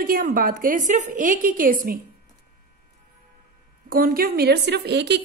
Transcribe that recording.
की हम बात करें, सिर्फ एक ही केस में कॉनकेव मिरर सिर्फ एक ही।